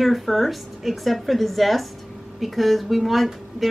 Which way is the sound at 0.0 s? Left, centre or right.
Centre.